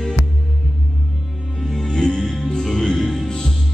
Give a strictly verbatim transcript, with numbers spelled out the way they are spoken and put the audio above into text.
იტყვის.